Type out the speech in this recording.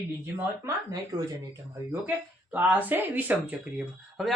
જેમાં વચમાં nitrogen atom આવી ગયો. ઓકે, તો આ હશે વિષમ ચક્રીયમાં. હવે.